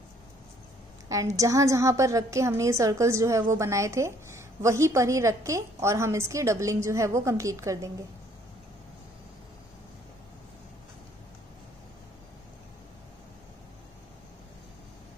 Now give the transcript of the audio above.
And जहाँ जहाँ पर रख के हमने ये सर्कल्स जो है वो बनाए थे वहीं पर ही रख के और हम इसकी डबलिंग जो है वो कंप्लीट कर देंगे।